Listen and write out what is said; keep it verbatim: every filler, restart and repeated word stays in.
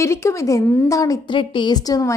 ശരിക്കും ഇതെന്താണ് ഇത്ര ടേസ്റ്റ് എന്ന്.